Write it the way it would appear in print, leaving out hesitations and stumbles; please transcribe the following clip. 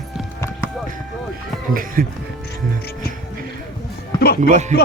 Goodbye.